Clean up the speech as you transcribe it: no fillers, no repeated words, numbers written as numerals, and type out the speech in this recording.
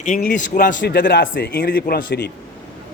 English কোরআন শরীফ যাদের আছে, ইংরেজি কোরআন শরীফ।